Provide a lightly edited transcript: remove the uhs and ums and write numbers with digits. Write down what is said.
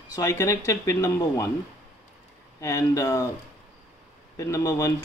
So I connected pin number 1 and pin number 1.